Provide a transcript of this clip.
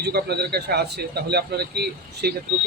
অভিযোগ আপনাদের কাছে আছে, তাহলে আপনারা কি সেই ক্ষেত্রেও কি